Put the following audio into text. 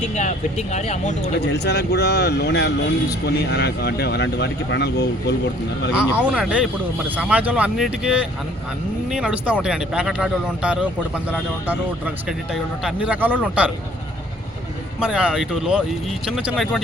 Betting ఆడి amount జల్సాలకు కూడా loan తీసుకొని అంటే అలాంటి వారికి ప్రాణాలు కోల్పోతున్నారు. వాళ్ళకి ఏం చెప్తారు? అవునండి, ఇప్పుడు మరి సమాజంలో అన్నిటికీ అన్నీ నడుస్తూ ఉంటాయండి. ప్యాకెట్లు ఆడే వాళ్ళు ఉంటారు, కోడి పందాలు ఆడే ఉంటారు, డ్రగ్స్ అడిక్ట్ అయ్యే వాళ్ళు ఉంటారు, అన్ని రకాల వాళ్ళు ఉంటారు. మరి ఇటు ఈ చిన్న చిన్న ఇటువంటి.